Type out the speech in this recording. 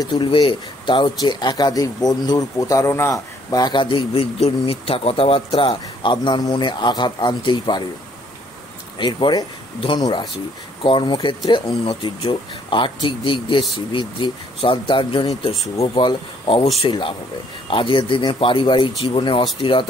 তুলবে তা হচ্ছে একাধিক বন্ধুর প্রতারণা বা একাধিক বিদ্যুৎ মিথ্যা কথাবার্তা আপনার মনে আঘাত আনতেই পারে। এরপরে ধনুরাশি, কর্মক্ষেত্রে উন্নতির যোগ, আর্থিক দিক দিয়ে শ্রীবৃদ্ধি, সন্তানজনিত শুভফল অবশ্যই লাভ হবে। আজকের দিনে পারিবারিক জীবনে অস্থিরতা।